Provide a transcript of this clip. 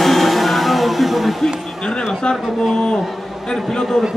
Un tipo difícil de rebasar como el piloto de.